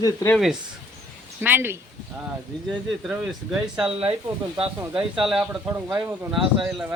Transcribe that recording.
23. માંડવી. હા, જીજેજી 23 ગઈ સાલ આપ્યું હતું ને પાછું ગઈ સાલે આપણે થોડુંક વાવ્યું હતું ને આ સાલે.